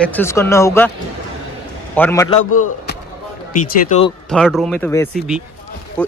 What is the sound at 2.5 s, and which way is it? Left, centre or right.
Speech, left.